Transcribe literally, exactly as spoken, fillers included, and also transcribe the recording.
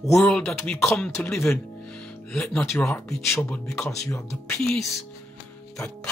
world that we come to live in. Let not your heart be troubled, because you have the peace that